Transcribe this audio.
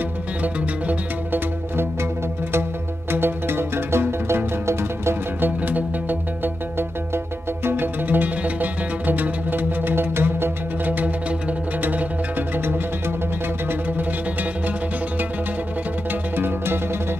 (no speech)